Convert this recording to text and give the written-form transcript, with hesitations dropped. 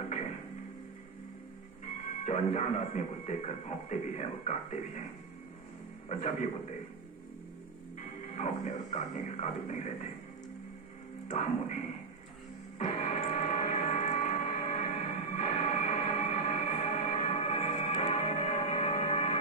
रखे हैं जो अनजान आदमियों को देखकर भौंकते भी हैं और काटते भी हैं। और जब ये कुत्ते भौंकने और काटने के काबिल नहीं रहते तो हम उन्हें।